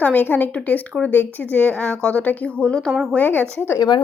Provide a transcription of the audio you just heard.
তো আমি এখানে একটু টেস্ট করে দেখছি যে কতটা কি হলো। তো আমার হয়ে গেছে। তো এবার।